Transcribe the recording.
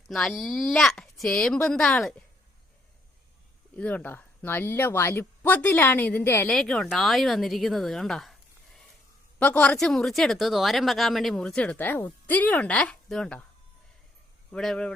നല്ല ചേമ്പുന്താള് ഇത് കണ്ടോ, നല്ല വലിപ്പത്തിലാണ് ഇതിന്റെ ഇലയൊക്കെ ഉണ്ടായി വന്നിരിക്കുന്നത് കണ്ടോ. ഇപ്പൊ കുറച്ച് മുറിച്ചെടുത്ത് തോരൻ വെക്കാൻ വേണ്ടി മുറിച്ചെടുത്ത് ഒത്തിരി ഉണ്ടേ. ഇത് കണ്ടോ, ഇവിടെ ഇവിടെ.